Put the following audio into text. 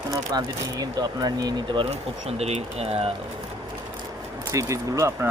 কোনো প্রান্ত থেকে কিন্তু আপনারা নিয়ে নিতে পারবেন। খুব সুন্দর এই থ্রি পিসগুলো আপনারা।